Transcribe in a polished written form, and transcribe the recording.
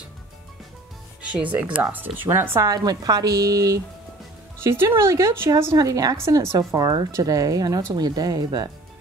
She's exhausted. She went outside, went potty. She's doing really good. She hasn't had any accidents so far today. I know it's only a day, but.